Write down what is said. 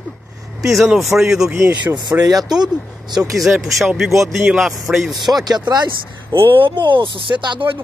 Pisa no freio do guincho, freia tudo. Se eu quiser puxar o bigodinho lá, freio só aqui atrás. Ô moço, você tá doido?